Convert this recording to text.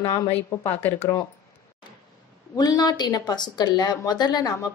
நாம இப்போ பார்க்க இருக்கிறோம். உள்நாட்டு இன பசுக்கள்ல முதல்ல நாம